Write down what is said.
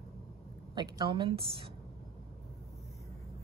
Like elements.